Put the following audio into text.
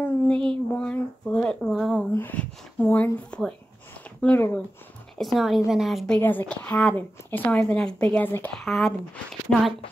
Only 1 foot long. 1 foot. Literally. It's not even as big as a cabin. It's not even as big as a cabin. Not.